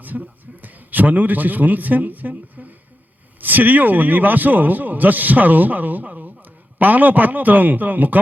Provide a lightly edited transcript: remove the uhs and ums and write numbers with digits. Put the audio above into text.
শৌনক ঋষি শুনছেন। শ্রীয় নিবাস যস্বর পানপাত্রং।